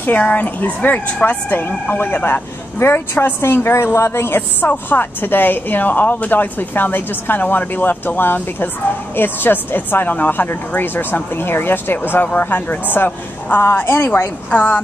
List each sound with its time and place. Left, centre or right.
0.0 s speech: left
14.5 s speech: left